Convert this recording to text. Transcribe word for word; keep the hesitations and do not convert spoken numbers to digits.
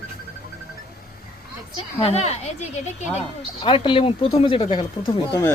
দেখছেন দাদা, এই যে এটা কেটে আরেকটা লেমন প্রথমে যেটা দেখালো, প্রথমে। প্রথমে।